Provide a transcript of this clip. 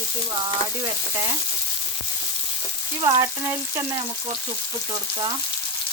വാടി വരട്ടെ. ഈ വാട്ടണയിൽ തന്നെ നമുക്ക് കുറച്ച് ഉപ്പിട്ട് കൊടുക്കാം.